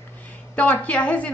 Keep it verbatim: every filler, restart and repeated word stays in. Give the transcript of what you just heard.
Então, aqui a resina